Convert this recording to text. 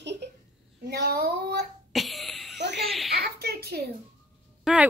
No. What comes after 2? All right.